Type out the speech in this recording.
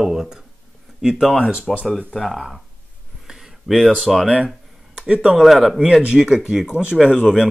Outra. Então a resposta é a letra A. Veja só, né? Então, galera, minha dica aqui, quando estiver resolvendo